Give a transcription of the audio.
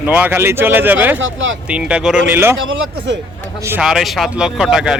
নোয়াখালী চলে যাবে। তিনটা গরু নিল। কেমন লাগতেছে? 7.5 লক্ষ টাকা।